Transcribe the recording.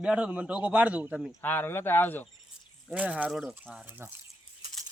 બેઠો તો મને ટોકો પાડ દઉં તમે. હારું લો તો આવજો. એ હારોડો. હારું લો.